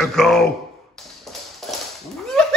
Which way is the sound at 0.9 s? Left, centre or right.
Centre.